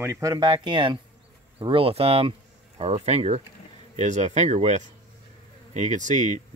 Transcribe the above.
When you put them back in, the rule of thumb, or finger, is a finger width. And you can see